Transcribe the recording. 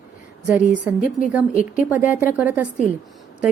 जरी संदीप निगम एकटे पदयात्रा करत असतील.